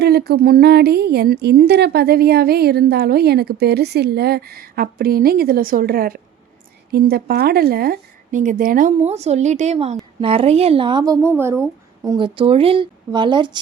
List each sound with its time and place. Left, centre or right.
0.0 s a woman's voice: right; by 13.6 s centre